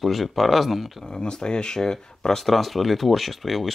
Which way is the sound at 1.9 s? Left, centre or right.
Centre.